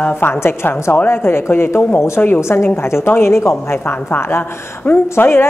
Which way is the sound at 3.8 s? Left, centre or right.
Left.